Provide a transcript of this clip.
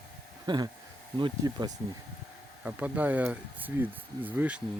Ну, типа сніг. Опадає цвіт з вишні.